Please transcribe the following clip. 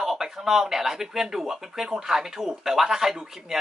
ออกไปข้างนอกเนี่ยแล้วให้เพื่อนๆดูอ่ะเพื่อนๆคงทายไม่ถูกแต่ว่าถ้าใครดูคลิปเนี้ย